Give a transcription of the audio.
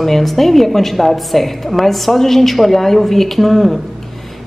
Menos, nem vi a quantidade certa, mas só de a gente olhar eu via que não.